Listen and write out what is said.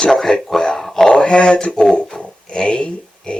도착할 거야. Ahead of A,